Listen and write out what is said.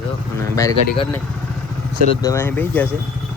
અને બહાર ગાડી કાઢી નાખી. શરદભાઈ અહીં બેસી ગયા છે.